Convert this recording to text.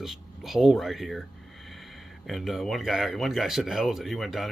This hole right here. And one guy said to hell with it. He went down.